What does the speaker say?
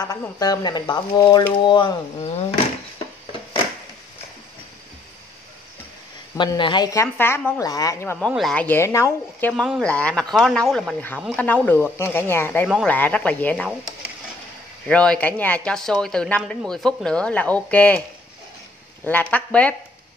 Bánh bông tôm này mình bỏ vô luôn. Mình hay khám phá món lạ, nhưng mà món lạ dễ nấu, chứ món lạ mà khó nấu là mình không có nấu được nha cả nhà. Đây món lạ rất là dễ nấu. Rồi cả nhà cho sôi từ 5 đến 10 phút nữa là ok, là tắt bếp.